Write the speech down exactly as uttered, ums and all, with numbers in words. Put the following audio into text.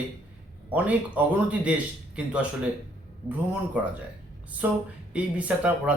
অনেক অগণতি দেশ কিন্তু আসলে ভ্রমণ করা যায়। সো এই ভিসাটা ওরা।